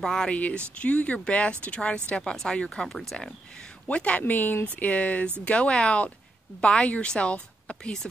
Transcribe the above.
Body is do your best to try to step outside your comfort zone. What that means is go out, buy yourself a piece of